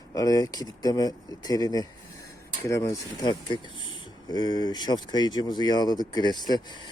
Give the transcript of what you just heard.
Araya kilitleme telini, klemensini taktık. Şaft kayıcımızı yağladık gresle.